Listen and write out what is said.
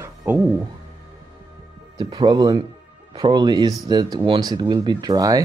Oh, the problem probably is that once it will be dry,